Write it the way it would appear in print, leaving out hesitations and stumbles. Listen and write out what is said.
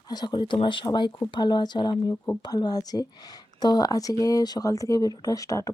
আশা করি তোমরা সবাই খুব ভালো আছো আর আমিও খুব ভালো আছি। তো আজকে সকাল থেকে ভিডিওটা স্টার্ট।